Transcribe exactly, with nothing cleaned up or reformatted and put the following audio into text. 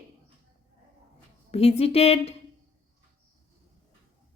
Visited.